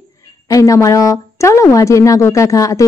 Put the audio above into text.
အဲ့နောက်မှာတော့ ကျောက်လက်ဝါးကြီးအနားကိုကပ်ကာအသေ